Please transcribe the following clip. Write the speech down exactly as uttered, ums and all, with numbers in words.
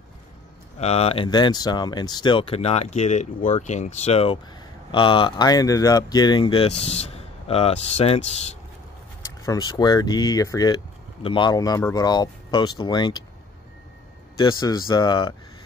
Uh, and then some, and still could not get it working. So uh, I ended up getting this uh, Sense from Square D. I forget the model number, but I'll post the link. This is uh,